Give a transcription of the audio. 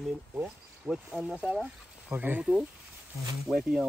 Wè, wè anndan sa la? Ok. An mouton. Wè ki jan.